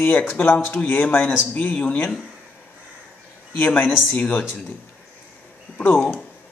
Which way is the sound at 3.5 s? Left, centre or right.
Left.